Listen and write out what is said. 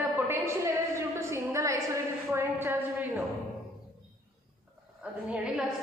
Potential energy due to single isolated point charge we know. ಅದನ್ನ ಹೇಳಿಲ್ಲ.